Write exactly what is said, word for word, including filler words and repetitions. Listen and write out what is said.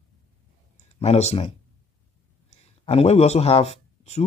minus nine. And when we also have two.